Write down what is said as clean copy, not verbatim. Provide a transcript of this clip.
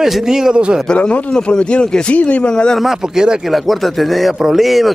Si llega 2 horas, pero a nosotros nos prometieron que sí, no iban a dar más porque era que la cuarta tenía problemas.